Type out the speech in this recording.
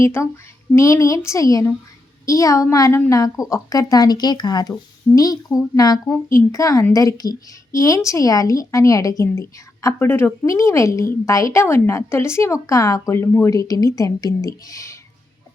నేనేం చెయ్యను? ఈ అవమానం నాకు ఒక్కదానికే కాదు, నీకు, నాకు, ఇంకా అందరికీ. ఏం చేయాలి అని అడిగింది. అప్పుడు రుక్మిణి వెళ్ళి బయట ఉన్న తులసి మొక్క ఆకులు మూడింటిని తెంపింది.